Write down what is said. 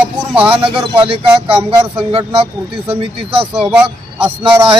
सोलापूर महानगरपालिका कामगार संघटना कृती समितीचा सहभाग असणार आहे.